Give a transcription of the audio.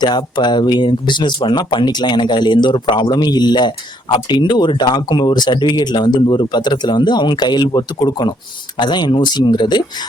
Business பண்ணால் பண்ணிக்கலாம், எனக்கு அதில் எந்த ஒரு ப்ராப்ளமும் இல்லை அப்படின்ட்டு ஒரு டாக்குமெண்ட், ஒரு சர்டிஃபிகேட்டில் வந்து ஒரு பத்திரத்தில் வந்து அவங்க கையில் போட்டு கொடுக்கணும். அதுதான் என்ஓசிங்கிறது.